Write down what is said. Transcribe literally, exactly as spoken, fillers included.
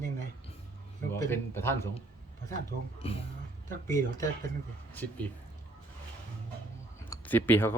ยังไง ว่าเป็นประธานสงฆ์ ประธานสงฆ์จักปีเดี๋ยวจะเป็นจังซี่ สิบปี สิบปีเขา